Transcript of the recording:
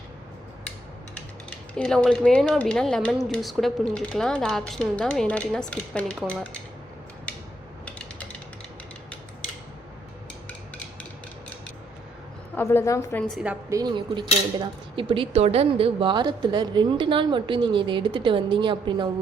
இதில் உங்களுக்கு வேணும் அப்படின்னா லெமன் ஜூஸ் கூட புழிஞ்சிக்கலாம். அது ஆப்ஷனல் தான், வேணாட்டினா ஸ்கிப் பண்ணிக்கோங்க. அவ்வளோதான் ஃப்ரெண்ட்ஸ், இதை அப்படியே நீங்கள் குடிக்க வேண்டியதான். இப்படி தொடர்ந்து வாரத்தில் 2 நாள் மட்டும் நீங்கள் இதை எடுத்துகிட்டு வந்தீங்க அப்படின்னா.